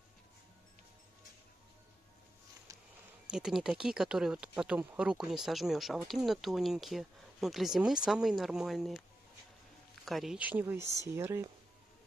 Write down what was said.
Это не такие, которые вот потом руку не сожмешь, а вот именно тоненькие. Но для зимы самые нормальные. Коричневые, серые.